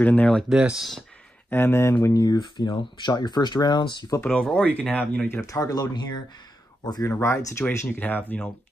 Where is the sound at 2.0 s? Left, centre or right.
Left.